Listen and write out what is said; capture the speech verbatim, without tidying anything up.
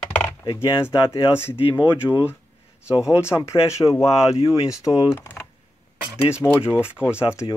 against that L C D module. So hold some pressure while you install this module, of course, after you